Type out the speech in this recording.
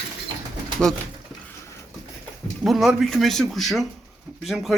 Bak. Bunlar bir kümesin kuşu. Bizim